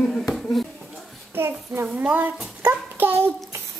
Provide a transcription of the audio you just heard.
There's no more cupcakes.